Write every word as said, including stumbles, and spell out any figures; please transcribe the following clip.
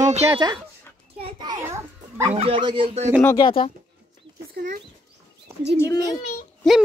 क्या चा? खेलता है। बहुत ज्यादा खेलता है। नो क्या चा? किसका नाम? जिम्मी।